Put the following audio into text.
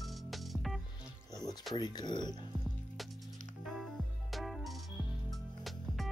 That looks pretty good.